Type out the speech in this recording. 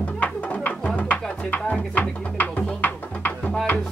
Ya te voy a remojar tu cachetada que se te quiten los sonsos. Padre.